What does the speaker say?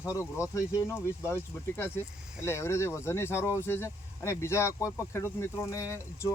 સારો ગ્રોથ હોય છે એનો, 20-22 બટીકા છે, એટલે એવરેજ વજન સારો આવશે છે. અને બીજા કોઈ પણ ખેડૂત મિત્રોને જો.